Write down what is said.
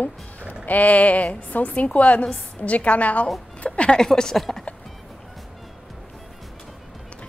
São 5 anos de canal. Ai, vou chorar.